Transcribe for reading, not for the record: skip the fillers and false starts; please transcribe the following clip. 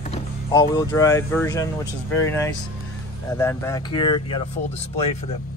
All-wheel drive version, which is very nice. And then back here, you got a full display for the